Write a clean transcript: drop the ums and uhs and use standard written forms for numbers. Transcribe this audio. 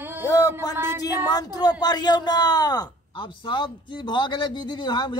यो पंडित जी मंत्रो पढ़ियौ ना। अब सब चीज भ गेलै विधि विधान।